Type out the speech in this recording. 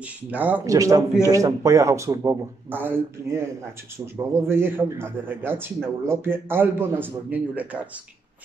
Na urlopie, Gdzieś tam pojechał służbowo. Albo nie, znaczy służbowo wyjechał na delegacji, na urlopie albo na zwolnieniu lekarskim.